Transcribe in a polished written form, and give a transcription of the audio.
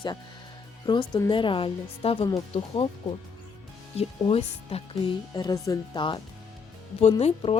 Просто нереально. Ставимо в духовку, і ось такий результат. Вони просто.